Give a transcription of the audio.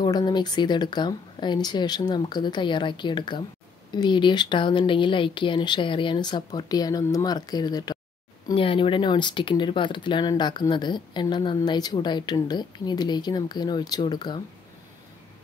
കൂടെ ഒന്ന് മിക്സ് ചെയ്തെടുക്കാം. അതിന് ശേഷം നമുക്കത് തയ്യാറാക്കിയെടുക്കാം. വീഡിയോ ഇഷ്ടമാവുന്നുണ്ടെങ്കിൽ ലൈക്ക് ചെയ്യാനും ഷെയർ ചെയ്യാനും സപ്പോർട്ട് ചെയ്യാനും ഒന്നും മറക്കരുത് കേട്ടോ. ഞാനിവിടെ നോൺ സ്റ്റിക്കിന്റെ ഒരു പാത്രത്തിലാണ് ഉണ്ടാക്കുന്നത്. എണ്ണ നന്നായി ചൂടായിട്ടുണ്ട്. ഇനി ഇതിലേക്ക് നമുക്കിങ്ങനെ ഒഴിച്ചു കൊടുക്കാം.